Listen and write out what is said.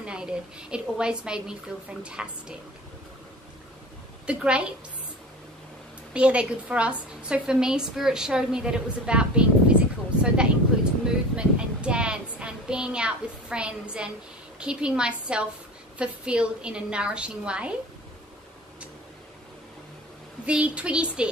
It always made me feel fantastic. The grapes, yeah, they're good for us. So for me, Spirit showed me that it was about being physical. So that includes movement and dance and being out with friends and keeping myself fulfilled in a nourishing way. The Twiggy Stick.